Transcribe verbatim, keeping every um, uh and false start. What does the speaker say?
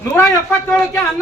ನೂರ ಎಪ್ಪತ್ತೇಳಕ್ಕೆ.